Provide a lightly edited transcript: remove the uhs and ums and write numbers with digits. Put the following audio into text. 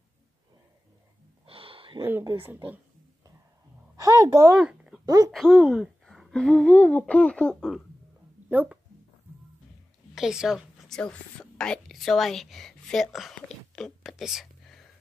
Let me do something. Hi guys, it's cool. Nope. Okay, so I feel. Wait, let me put this.